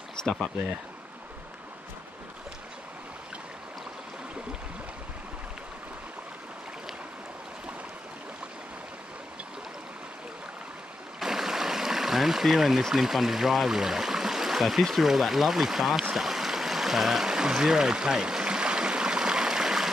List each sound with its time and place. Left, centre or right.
11.1 s stream: centre
12.9 s speech: centre
16.2 s stream: centre